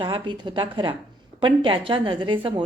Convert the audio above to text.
चहा पित होता खरा, पण त्याच्या नजरेसमोर.